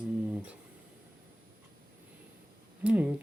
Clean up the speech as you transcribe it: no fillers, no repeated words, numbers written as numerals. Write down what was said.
От. Ну, от.